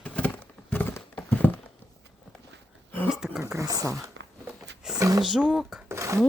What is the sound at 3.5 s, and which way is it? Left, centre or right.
Speech, right.